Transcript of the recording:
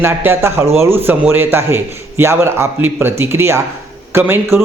नाट्य आता हळूहळू समोर येत आहे. यावर आपली प्रतिक्रिया कमेंट करून.